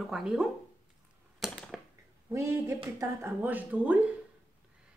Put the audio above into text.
لكم عليهم. وجبت الثلاث ارواج دول.